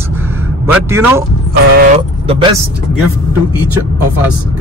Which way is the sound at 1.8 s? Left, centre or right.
Centre.